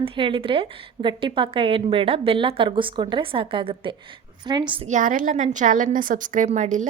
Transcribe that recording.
ಅಂತ ಹೇಳಿದರೆ ಗಟ್ಟಿ ಪಾಕ ಏನು ಬೇಡ, ಬೆಲ್ಲ ಕರಗಿಸ್ಕೊಂಡ್ರೆ ಸಾಕಾಗುತ್ತೆ. ಫ್ರೆಂಡ್ಸ್, ಯಾರೆಲ್ಲ ನನ್ನ ಚಾನಲ್ನ ಸಬ್ಸ್ಕ್ರೈಬ್ ಮಾಡಿಲ್ಲ.